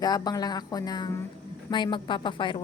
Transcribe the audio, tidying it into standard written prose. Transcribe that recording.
Nag-aabang lang ako ng may magpapa-fireworks.